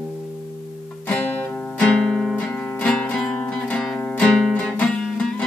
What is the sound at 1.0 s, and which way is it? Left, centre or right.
Music, centre.